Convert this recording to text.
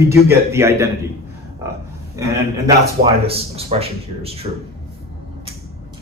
We do get the identity. And that's why this expression here is true.